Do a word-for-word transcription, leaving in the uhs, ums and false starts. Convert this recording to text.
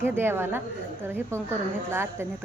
घे देवाला. तर हे पण करून घेतलं आत्याने.